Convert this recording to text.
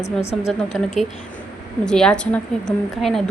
समजत नव्हतं ना की म्हणजे अचानक एकदम काय नाही.